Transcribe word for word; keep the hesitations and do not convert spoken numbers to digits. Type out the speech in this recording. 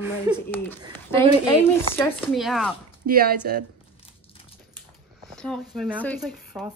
I'm ready to eat. Amy, Amy stressed me out. Yeah, I did. Oh, my mouth So- is like frothy.